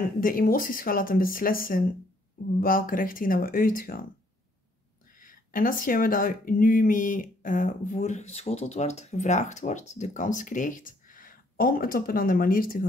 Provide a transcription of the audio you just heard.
De emoties gaan laten beslissen welke richting dat we uitgaan. En als je dat nu mee voorgeschoteld wordt, gevraagd wordt, de kans krijgt om het op een andere manier te gaan.